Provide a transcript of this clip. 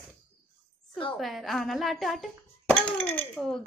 Super. நல்லா ஆட்டு ஆட்டு. ஓ.